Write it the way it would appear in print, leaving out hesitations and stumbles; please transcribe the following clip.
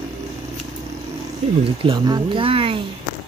Ay, magreklamo. Agay.